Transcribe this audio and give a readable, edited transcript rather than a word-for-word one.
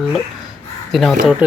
ഇതിനകത്തോട്ട്.